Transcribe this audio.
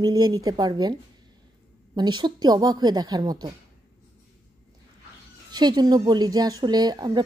মিলিয়ে নিতে পারবেন, মানে সত্যি অবাক হয়ে দেখার মতো। সেই জন্য বলি যে আসলে আমরা